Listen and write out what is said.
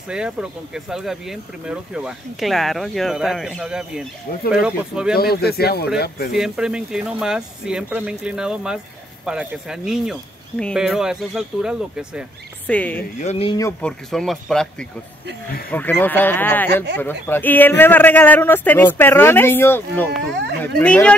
Sea, pero con que salga bien, primero Jehová. Claro, yo ¿verdad? También. Que salga bien. Pero pues obviamente siempre me inclino más, siempre me he inclinado más para que sea niño. Pero a esas alturas lo que sea. Sí. Yo niño porque son más prácticos. Porque no saben como aquel, pero es práctico. ¿Y él me va a regalar unos tenis perrones? Niño, no, niño.